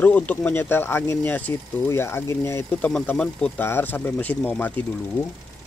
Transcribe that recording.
Baru untuk menyetel anginnya situ ya, anginnya itu teman-teman putar sampai mesin mau mati dulu.